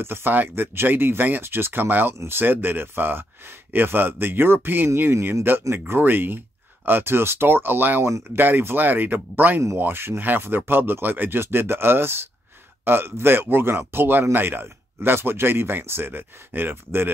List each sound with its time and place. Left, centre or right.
0.0 s speech: right